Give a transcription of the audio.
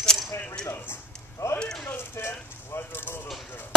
Say 10 reload. Oh, you reloaded 10. Why is there a bullet on the ground?